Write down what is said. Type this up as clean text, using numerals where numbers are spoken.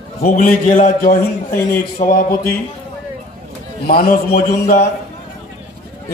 হুগলি জেলা জয়হিন্দ বাহিনীর সভাপতি মানস মজুমদার।